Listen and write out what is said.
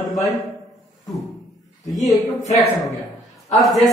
1/2। तो ये एक फ्रैक्शन हो गया। अब जैसे